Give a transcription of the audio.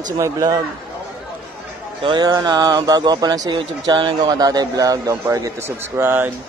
To my vlog. So yun, bago ka pa lang sa YouTube channel ko, Katatay Vlog, don't forget to subscribe.